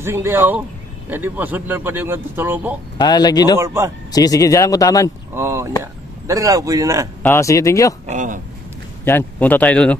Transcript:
Sing di ako. Kaya di pa sudlan pa di yung tulobo. Ah, lagi no. Bawal pa. Sige, sige, diyan ko taman. Oh, nya. Dari lang pwede na. Ah, sige, thank you. Ah. Yan, punta tayo doon, no.